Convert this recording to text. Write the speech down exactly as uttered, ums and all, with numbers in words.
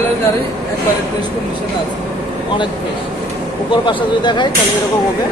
গাড়ি একবারে ফ্রেশ কন্ডিশনে আছে, অনেক ফ্রেশ। উপর পাশে যদি দেখাই তাহলে এরকম হবে।